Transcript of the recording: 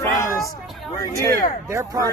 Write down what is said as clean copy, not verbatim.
Farmers take their product.